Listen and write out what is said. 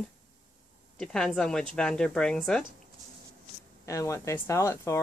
Depends on which vendor brings it and what they sell it for.